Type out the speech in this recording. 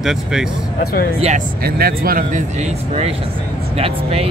Dead Space. That's where. Yes, and that's one of the inspirations. Dead Space.